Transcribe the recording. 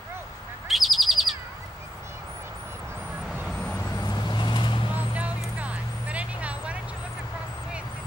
Rope, remember? Well, no, you're not. But anyhow, why don't you look across the way and see